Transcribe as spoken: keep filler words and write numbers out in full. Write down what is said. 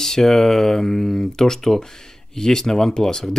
То, что есть на OnePlus.